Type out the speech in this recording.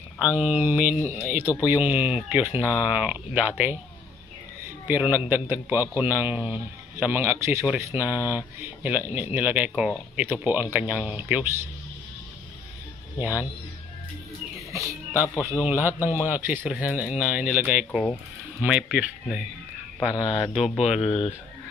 Ang main, ito po yung fuse na dati. Pero nagdagdag po ako ng sa mga accessories na nilagay ko. Ito po ang kanyang fuse. Yan. Tapos yung lahat ng mga accessories na inilagay ko, may fuse na eh, para double.